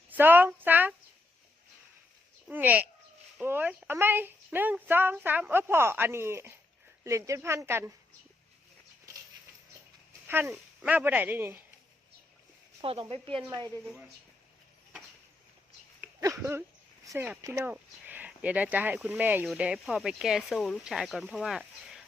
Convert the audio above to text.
สองสาม แงะโอ้ยเอาไหมหนึ่งสองสามโอ้ยพ่ออันนี้ เล่นจนพันกัน พันมาบ่ได้ได้นี่ พ่อต้องไปเปลี่ยนใหม่ด้วยนี่ แซ่บพี่น้อง เดี๋ยวเราจะให้คุณแม่อยู่เดี๋ยวให้พ่อไปแก้โซ่ลูกชายก่อนเพราะว่า